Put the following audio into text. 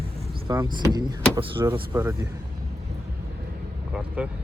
Стан сидінь пасажира спереді. Карта.